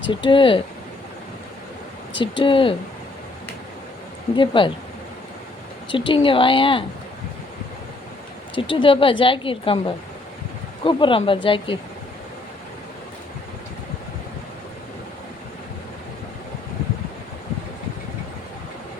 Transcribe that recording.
சிட்டு சிட்டு இங்கே பாரு. சிட்டு இங்கே வாயேன். சிட்டு தோப்பா ஜாக்கி இருக்கான் பார், கூப்பிட்றான் பார் ஜாக்கி.